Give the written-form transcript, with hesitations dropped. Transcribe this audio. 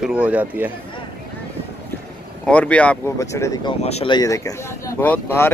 शुरू हो जाती है। और भी आपको बछड़े दिखाऊं माशाल्लाह, ये देखें बहुत भारी।